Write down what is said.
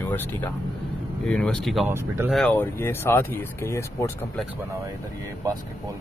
University का, ये university का हॉस्पिटल है और ये साथ ही इसके ये स्पोर्ट्स कम्प्लेक्स बना हुआ है। इधर ये बास्केटबॉल।